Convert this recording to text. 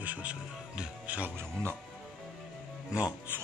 よしよしよし。ね、シャーコちゃんほんな。なあ。